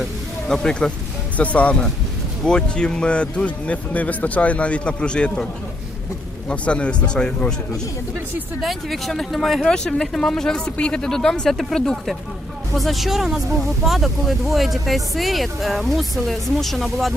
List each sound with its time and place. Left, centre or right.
0.0 s a sound: centre
1.4 s speech: centre
6.5 s speech: centre
8.6 s speech: centre